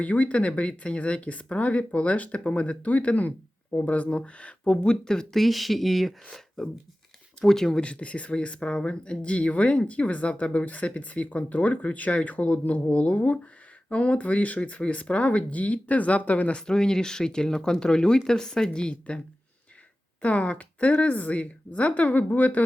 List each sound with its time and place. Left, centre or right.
0.0 s speech: left; by 5.4 s centre
5.4 s speech: centre
7.8 s speech: left
16.6 s speech: centre
20.2 s speech: left